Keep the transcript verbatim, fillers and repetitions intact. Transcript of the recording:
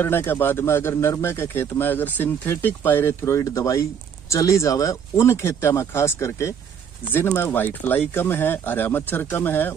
करने के बाद में अगर नरमे के खेत में अगर सिंथेटिक पायरेथ्रोइड दवाई चली जावे उन खेतों में, खास करके जिनमें व्हाइट फ्लाई कम है, हरा मच्छर कम है।